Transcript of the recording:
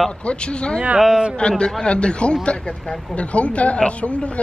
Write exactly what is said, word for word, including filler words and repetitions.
Kotje zijn. Ja. En de, en de grond, de grond is zonder.